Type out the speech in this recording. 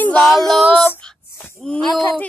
Զալով New։